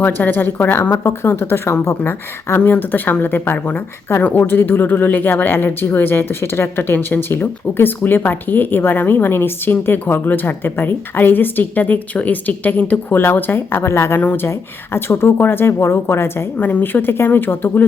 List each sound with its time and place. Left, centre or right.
0.0 s a woman's voice: left
14.2 s a woman's voice: left